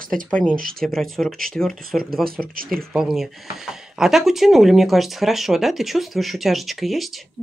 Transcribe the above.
Кстати, поменьше тебе брать, 44, 42, 44 вполне. А так утянули, мне кажется, хорошо, да? Ты чувствуешь, утяжечка есть?